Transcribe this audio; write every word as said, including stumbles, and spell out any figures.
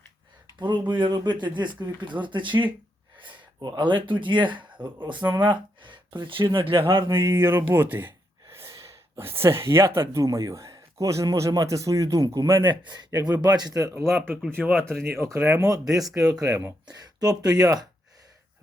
Пробую робити дискові підгортачі, О, але тут є основна причина для гарної її роботи. Це я так думаю. Кожен може мати свою думку. У мене, як ви бачите, лапи культиваторні окремо, диски окремо. Тобто я